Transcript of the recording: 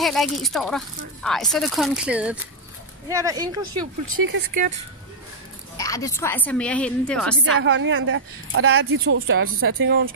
Heller ikke i, står der. Nej, så er det kun klædet. Her er der inklusiv politikasket. Ja, det tror jeg altså mere hende. Det er også Og så de der håndjern der. Og der er de to størrelser, så jeg tænker, hun